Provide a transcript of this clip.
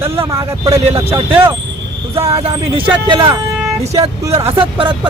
महागात पडेल हे लक्षात ठेव. तुझा आज आम्ही निषेध केला. निषेध तू जर असंच परत परत.